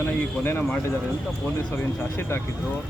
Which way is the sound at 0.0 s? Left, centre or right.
Left.